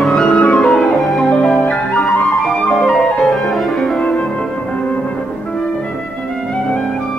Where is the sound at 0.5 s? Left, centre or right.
Centre.